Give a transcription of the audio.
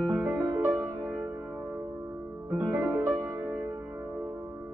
(no speech)